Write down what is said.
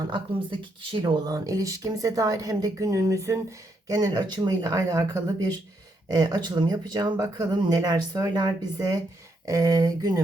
Aklımızdaki kişiyle olan ilişkimize dair hem de günümüzün genel açımıyla alakalı bir açılım yapacağım. Bakalım neler söyler bize günümüz.